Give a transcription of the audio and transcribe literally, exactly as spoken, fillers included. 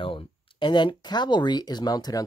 Own. And then cavalry is mounted on